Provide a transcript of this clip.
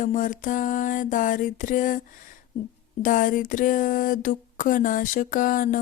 समर्थाय दारिद्र्य दुःखनाशका.